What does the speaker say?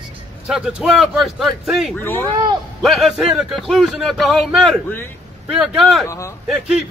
Chapter 12, verse 13. Read on. Let us hear the conclusion of the whole matter. Read. Fear God and keep